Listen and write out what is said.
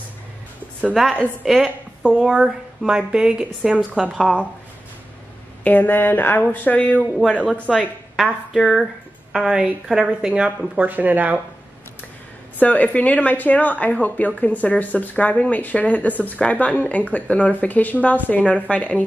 So that is it for my big Sam's Club haul. And then I will show you what it looks like after I cut everything up and portion it out. So if you're new to my channel, I hope you'll consider subscribing. Make sure to hit the subscribe button and click the notification bell so you're notified any